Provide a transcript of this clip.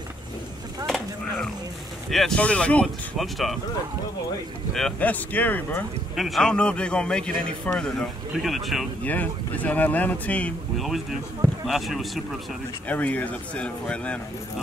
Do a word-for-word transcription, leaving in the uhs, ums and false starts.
Yeah, it started like what, lunchtime. Yeah. That's scary, bro. I don't know if they're gonna make it any further, though. They're gonna choke. Yeah, it's an Atlanta team. We always do. Last year was super upsetting. Every year is upsetting for Atlanta.